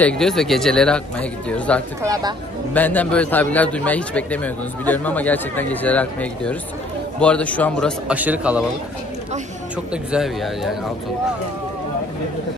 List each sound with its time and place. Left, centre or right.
0.0 s a man's voice: centre
10.1 s a man's voice: centre